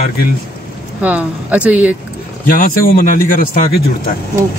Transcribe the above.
कारगिल। हाँ अच्छा, ये यहाँ से वो मनाली का रास्ता आके जुड़ता है।